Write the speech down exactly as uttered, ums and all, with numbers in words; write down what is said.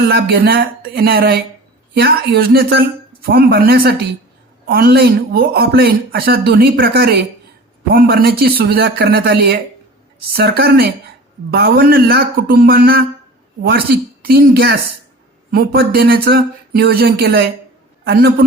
लाभ घेण्यात येणार आहे. या योजनेचा फॉर्म भरण्यासाठी ऑनलाईन व ऑफलाईन अशा दोन्ही प्रकारे फॉर्म भरण्याची सुविधा करण्यात आली आहे. सरकारने बावन्न लाख कुटुंबांना वार्षिक तीन गॅस मोफत देण्याचं नियोजन केलं आहे. अन्नपूर्णा.